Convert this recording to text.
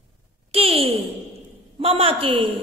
K. Mama K.